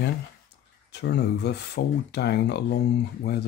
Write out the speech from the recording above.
Again, turn over, fold down along where the